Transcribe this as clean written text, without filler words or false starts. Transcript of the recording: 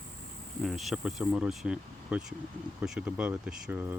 Ще по цьому році хочу додати, що